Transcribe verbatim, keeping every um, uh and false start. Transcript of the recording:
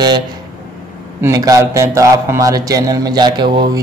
निकालते हैं, तो आप हमारे चैनल में जाके वो।